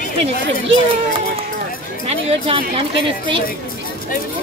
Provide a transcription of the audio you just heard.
Spin it, spin it. Yeah. Nani, your turn. Nani, can you spin?